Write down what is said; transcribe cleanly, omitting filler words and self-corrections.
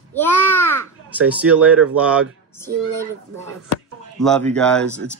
Yeah. Say, see you later, vlog. See you later, vlog. Love you guys. It's